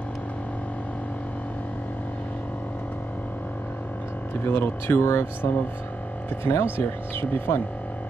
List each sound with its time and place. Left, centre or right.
4.5 s speech: left
6.4 s speech: left